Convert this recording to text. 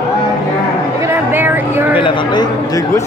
You're gonna bear your. Je vais la parler de gauche.